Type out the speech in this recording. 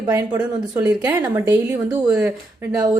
பயன்படும்னு வந்து சொல்லியிருக்கேன். நம்ம டெய்லி வந்து ஒரு